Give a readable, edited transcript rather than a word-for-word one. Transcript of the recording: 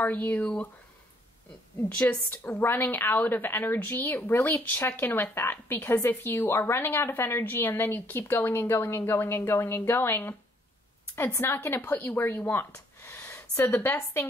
Are you just running out of energy? Really check in with that, because if you are running out of energy and then you keep going and going and going and going and going, it's not going to put you where you want. So the best thing